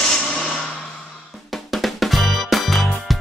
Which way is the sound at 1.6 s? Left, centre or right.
Centre.